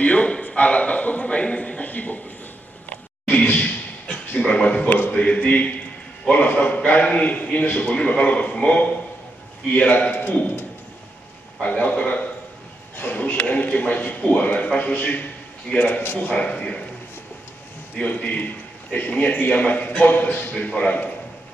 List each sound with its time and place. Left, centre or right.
0.0 s a man's voice: left
2.9 s a sound: left
5.1 s a man's voice: left
11.6 s a man's voice: left
12.9 s speech: left
15.8 s speech: left
16.3 s a man's voice: left
17.9 s a man's voice: left